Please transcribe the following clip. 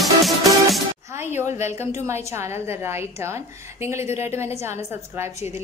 Hi all, welcome to my channel The Right Turn. നിങ്ങൾ ഇതുവരെയായിട്ടും എന്റെ channel subscribe ചെയ്തില്ല.